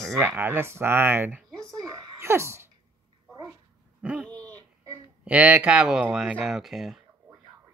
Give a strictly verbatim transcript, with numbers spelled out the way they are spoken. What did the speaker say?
The other side. Yes, I am. Yes. All right. Mm. Yeah, Cowboy, I don't care.